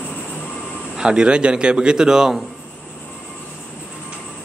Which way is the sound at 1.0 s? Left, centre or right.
Centre.